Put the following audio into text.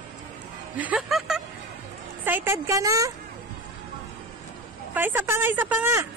Excited ka na? Pa, isa pa nga, isa pa nga.